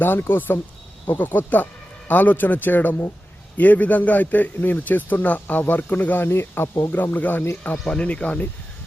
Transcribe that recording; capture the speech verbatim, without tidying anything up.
దానికోసం ఒక కొత్త ఆలోచన చేయడము, ఏ విధంగా అయితే నేను చేస్తున్న ఆ వర్క్ను కానీ, ఆ ప్రోగ్రాంను కానీ, ఆ పనిని కానీ.